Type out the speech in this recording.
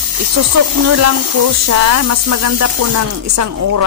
Isusok nyo lang po siya. Mas maganda po ng isang oras.